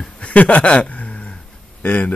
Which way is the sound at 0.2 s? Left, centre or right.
Left.